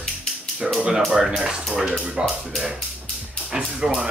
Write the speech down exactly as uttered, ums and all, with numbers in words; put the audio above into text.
To open up our next toy that we bought today. This is the one.